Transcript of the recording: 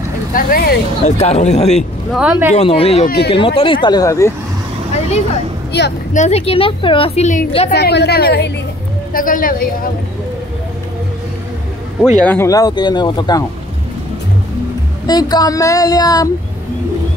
El carro es. El carro le hizo así. No, hombre. Yo no vi, yo que el motorista le hizo así. Así le hizo. Yo no sé quién es, pero así le hizo. Yo también así le dije. Sacó el dedo y yo, ah, bueno. Uy, háganse un lado que viene otro carro. Y Camelia.